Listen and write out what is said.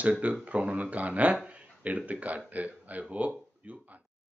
ப்ரோனவுனுக்கான எடுத்துக்காட்டு. I hope you.